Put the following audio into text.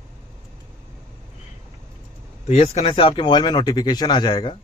तो येस करने से आपके मोबाइल में नोटिफिकेशन आ जाएगा।